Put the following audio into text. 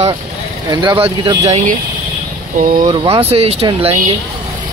हैदराबाद की तरफ जाएंगे और वहाँ से स्टैंड लाएंगे।